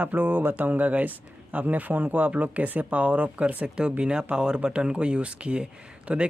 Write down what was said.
आप लोगों को बताऊंगा गाइस अपने फ़ोन को आप लोग कैसे पावर ऑफ कर सकते हो बिना पावर बटन को यूज़ किए। तो देख।